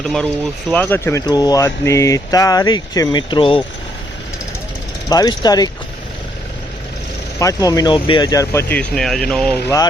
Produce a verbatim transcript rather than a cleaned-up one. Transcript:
તમારું સ્વાગત છે મિત્રો. આજની તારીખ છે મિત્રો બાવીસ તારીખ, પાંચમો મહિનો બે હજાર પચીસને આજનો વાર.